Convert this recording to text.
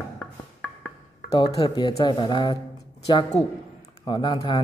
都特别再把它加固，让它。